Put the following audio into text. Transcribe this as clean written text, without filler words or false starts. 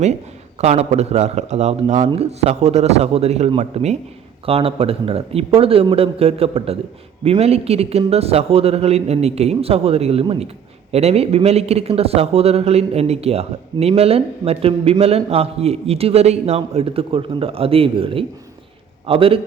காணப்படுகிறார்கள். அதாவது 4 சகோதர சகோதரிகள் மட்டுமே காணப்படுகின்றனர். இப்பொழுது எம்மிடம் கேட்கப்பட்டது விமலிக்கு இருக்கின்ற சகோதரர்களின் எண்ணிக்கையும் சகோதரிகளின் எண்ணிக்கை. எனவே விமலிக்கு இருக்கின்ற சகோதரர்களின் எண்ணிக்கையாக நிமலன் மற்றும் விமலன் ஆகிய இருவரை நாம் எடுத்துக்கொள்கின்ற அதே வேளை அவருக்கு